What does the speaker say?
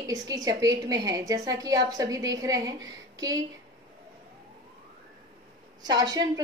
इसकी चपेट में है। जैसा कि आप सभी देख रहे हैं कि शासन।